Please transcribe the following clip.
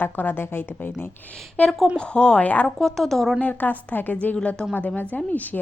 করা দেখাইতে পারি নাই। এরকম হয়, আরও কত ধরনের কাজ থাকে যেগুলো তোমাদের মাঝে আমি শেয়ার।